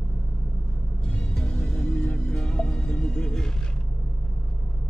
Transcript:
A minha cara mudei.